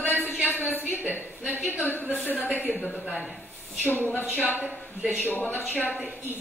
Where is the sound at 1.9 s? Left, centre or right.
Left.